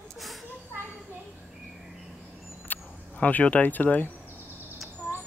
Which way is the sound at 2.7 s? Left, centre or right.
Left.